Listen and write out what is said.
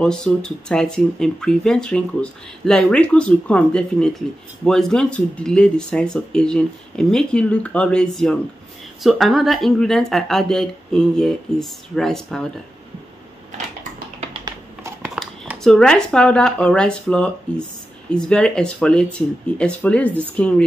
Also to tighten and prevent wrinkles. Like, wrinkles will come definitely, but it's going to delay the signs of aging and make you look always young. So another ingredient I added in here is rice powder. So rice powder or rice flour is very exfoliating. It exfoliates the skin.